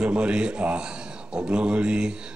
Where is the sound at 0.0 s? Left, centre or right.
Centre.